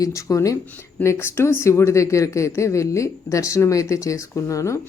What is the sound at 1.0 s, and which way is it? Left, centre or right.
Speech, left.